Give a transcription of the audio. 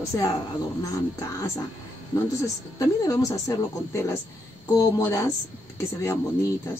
O sea, adornar mi casa, ¿no? Entonces también debemos hacerlo con telas cómodas, que se vean bonitas.